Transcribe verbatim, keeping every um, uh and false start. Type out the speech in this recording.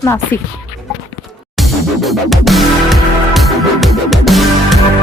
Nashik.